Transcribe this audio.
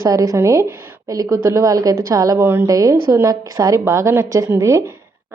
శారీస్ అని. పెళ్లి కూతుర్లు వాళ్ళకైతే చాలా బాగుంటాయి. సో నాకు శారీ బాగా నచ్చేసింది.